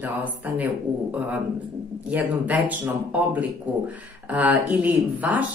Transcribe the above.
Da ostane u jednom večnom obliku ili vaš.